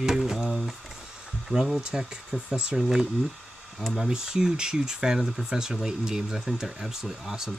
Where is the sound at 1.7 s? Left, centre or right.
Right.